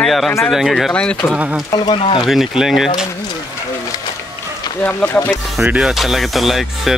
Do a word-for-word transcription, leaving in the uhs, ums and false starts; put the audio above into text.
आराम से जाएंगे घर। अभी निकलेंगे। ये हम लोग का वीडियो अच्छा लगे तो लाइक शेयर।